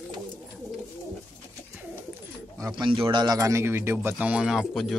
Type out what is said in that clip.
और अपन जोड़ा लगाने की वीडियो बताऊंगा मैं आपको, जो।